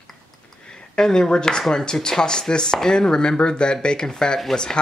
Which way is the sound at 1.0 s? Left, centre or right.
Centre.